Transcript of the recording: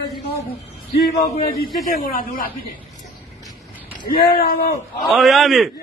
မဟုတ်ဘူး။ဒီမိုကရေစီစစ်စစ်ကိုသာလိုတာဖြစ်တယ်။အရေးတော်ပုံ အောင်ရမည်။